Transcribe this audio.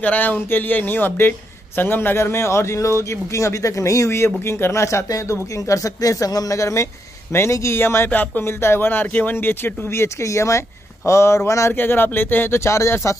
कराया उनके लिए न्यू अपडेट संगम नगर में। और जिन लोगों की बुकिंग अभी तक नहीं हुई है, बुकिंग करना चाहते हैं तो बुकिंग कर सकते हैं संगम नगर में। महीने की EMI पे आपको मिलता है 1 RK, 1 BHK, 2 BHK EMI। और 1 RK अगर आप लेते हैं तो 4,700।